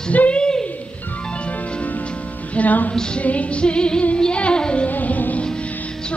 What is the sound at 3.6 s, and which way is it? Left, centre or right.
Music, left.